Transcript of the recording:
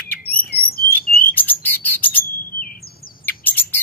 (no speech)